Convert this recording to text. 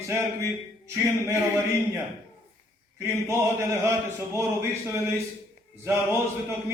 Церкві чин мироваріння. Крім того, делегати собору висловились за розвиток.